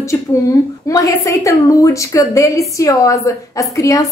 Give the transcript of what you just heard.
Tipo 1, uma receita lúdica, deliciosa. As crianças